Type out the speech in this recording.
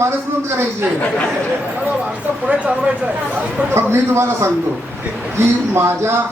वारस नोंद करायची आहे. वारसा पुढे चालवायचा आहे. पण मी तुम्हाला सांगतो की माझ्या.